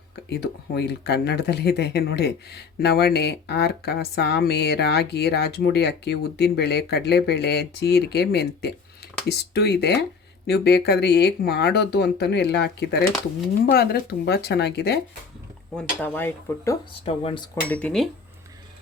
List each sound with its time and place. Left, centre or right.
0.3 s speech: left
15.7 s speech: centre
16.9 s speech: left
17.7 s speech: centre